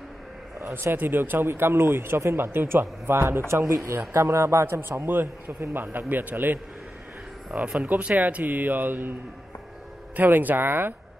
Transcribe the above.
Xe thì được trang bị cam lùi cho phiên bản tiêu chuẩn và được trang bị camera 360 cho phiên bản đặc biệt trở lên. Phần cốp xe thì theo đánh giá.